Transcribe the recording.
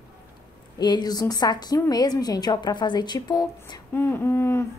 Ele usa um saquinho mesmo, gente, ó, pra fazer tipo um